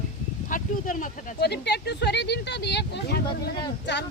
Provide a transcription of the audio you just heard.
হাঁটু তোর মাথাটা। প্রদীপটা একটু সরিয়ে দিন তো, দিয়ে।